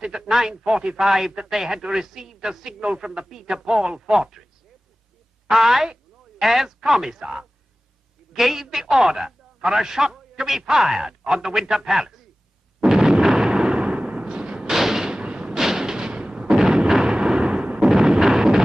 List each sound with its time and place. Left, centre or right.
0.0 s a man's voice: centre
5.5 s a man's voice: centre
6.8 s a man's voice: centre
12.8 s artillery fire: centre
14.2 s a sound: right
14.7 s artillery fire: centre
15.5 s artillery fire: centre